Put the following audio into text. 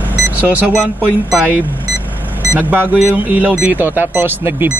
So sa 1.5, nagbago yung ilaw dito, tapos nagbi.